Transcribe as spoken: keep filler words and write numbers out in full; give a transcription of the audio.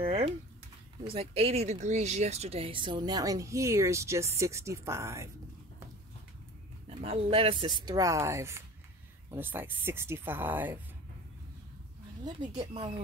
It was like eighty degrees yesterday, so now in here it's just sixty-five. Now my lettuces thrive when it's like sixty-five. All right, let me get my